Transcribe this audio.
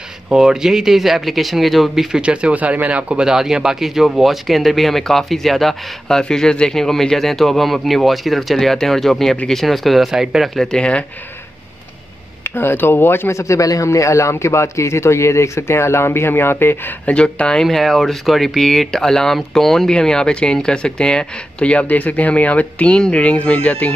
और यही थे इस एप्लीकेशन के जो भी फीचर्स थे वो सारे मैंने आपको बता दिए हैं। बाकी जो वॉच के अंदर भी हमें काफ़ी ज़्यादा फीचर्स देखने को मिल जाते हैं। तो अब हम अपनी वॉच की तरफ चले जाते हैं और जो अपनी एप्लीकेशन है उसको ज़रा साइड पर रख लेते हैं। तो वॉच में सबसे पहले हमने अलार्म की बात की थी, तो ये देख सकते हैं अलार्म भी हम यहाँ पे जो टाइम है और उसको repeat alarm tone भी हम यहाँ पे चेंज कर सकते हैं। तो ये आप देख सकते हैं हमें यहाँ पे 3 रिंग्स मिल जाती हैं।